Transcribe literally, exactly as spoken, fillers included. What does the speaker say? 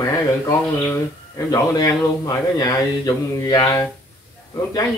Mẹ rồi con em dọn đi ăn luôn, mời cả nhà dùng gà nấu cháy.